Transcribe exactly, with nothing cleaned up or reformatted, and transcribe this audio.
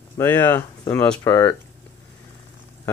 But yeah, for the most part,